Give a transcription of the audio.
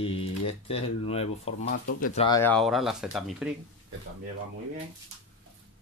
Y este es el nuevo formato que trae ahora la acetamiprid, que también va muy bien.